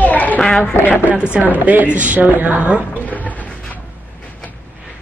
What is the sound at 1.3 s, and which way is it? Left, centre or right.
A woman's voice, right.